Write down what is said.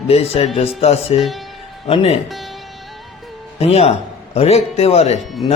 બે સાઈડ રસ્તા છે અને અહીંયા હરેક તહેવારે.